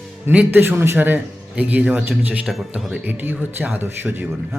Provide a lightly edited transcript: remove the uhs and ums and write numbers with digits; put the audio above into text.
নির্দেশ অনুসারে এগিয়ে যাওয়ার জন্য চেষ্টা করতে হবে। এটি হচ্ছে আদর্শ জীবন। হ্যাঁ।